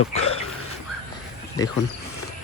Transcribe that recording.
দেখুন।